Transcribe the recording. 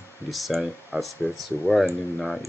design aspect. So what I need now